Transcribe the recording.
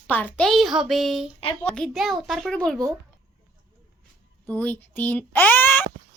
পারতেই হবে। এরপর আগে দাও, তারপরে বলবো। 2 3।